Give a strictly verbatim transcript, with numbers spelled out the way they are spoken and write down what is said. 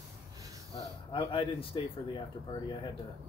Uh, I, I didn't stay for the after party. I had to.